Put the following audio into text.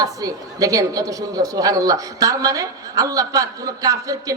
আছে। দেখেন কত সুন্দর, সুবহানাল্লাহ। তার মানে আল্লাহ পাক কোন কাফেরকে।